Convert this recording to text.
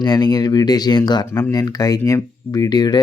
ഞാനിങ്ങനെ ഒരു വീഡിയോ ചെയ്യാൻ കാരണം ഞാൻ കഴിഞ്ഞ വീഡിയോയുടെ.